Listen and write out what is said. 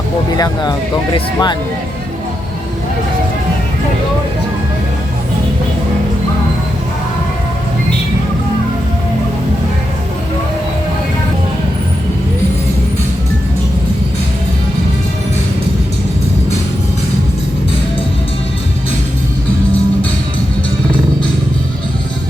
Bilang congressman.